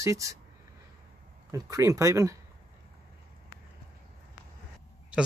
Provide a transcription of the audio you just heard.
Seats and cream piping.